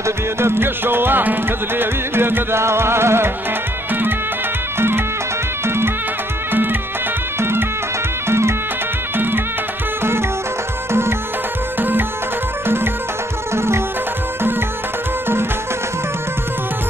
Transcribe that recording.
دەبێنە پێشەوە کەس لێوی لێ نەداوە.